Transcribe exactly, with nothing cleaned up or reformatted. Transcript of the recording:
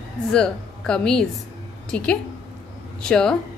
ज कमीज़, ठीक है। च।